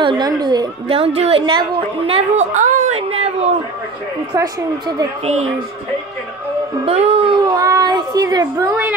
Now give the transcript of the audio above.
No, don't do it. Don't do it, Neville. Neville. Oh, and Neville. I'm crushing him to the thing. Boo. I see they're booing.